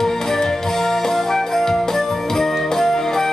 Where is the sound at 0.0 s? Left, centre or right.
Centre.